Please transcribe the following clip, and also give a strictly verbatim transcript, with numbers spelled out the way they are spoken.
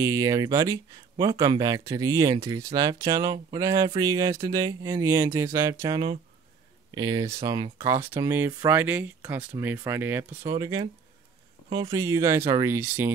Hey everybody, welcome back to the N T's Live channel. What I have for you guys today in the N T's Live channel is some Custom Made Friday, Custom Made Friday episode again. Hopefully you guys already seen.